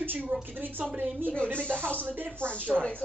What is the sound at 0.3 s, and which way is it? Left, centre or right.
Speech, right.